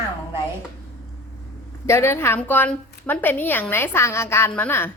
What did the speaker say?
หม่องใด เดี๋ยวถามก่อน มันเป็นอีหยังไหนสั่งอาการมันอ่ะ